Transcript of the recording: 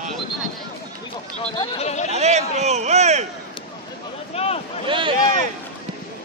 ¡Adentro, eh! ¡Bien!